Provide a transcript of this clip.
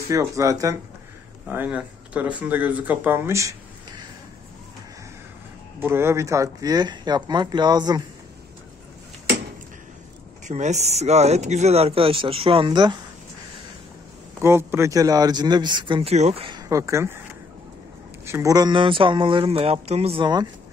Yok zaten. Aynen. Bu tarafın da gözü kapanmış. Buraya bir takviye yapmak lazım. Kümes gayet güzel arkadaşlar. Şu anda Gold Brakel haricinde bir sıkıntı yok. Bakın. Şimdi buranın ön salmalarını da yaptığımız zaman.